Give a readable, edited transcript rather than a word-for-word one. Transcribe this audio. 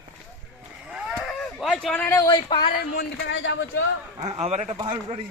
ওই চনারে ওই পাহাড়ের মন্দিরটার কাছে যাবো চ। আবার একটা পাহাড় উঠার।